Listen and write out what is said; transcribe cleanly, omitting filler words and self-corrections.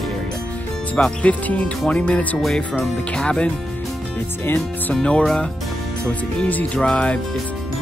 Area. It's about 15, 20 minutes away from the cabin. It's in Sonora, so it's an easy drive. It's